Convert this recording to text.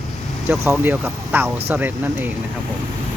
เจ้าของเดียวกับเต่าเสร็จนั่นเองนะครับผม